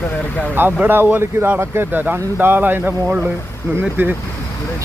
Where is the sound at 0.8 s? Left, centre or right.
Right.